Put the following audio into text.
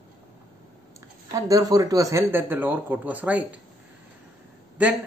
And therefore it was held that the lower court was right. Then